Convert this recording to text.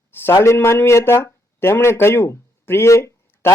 શાલીન માનવી હતા. તેમણે કહ્યું, પ્રિયે.